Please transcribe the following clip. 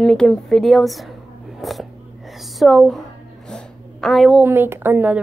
Making videos. So I will make another.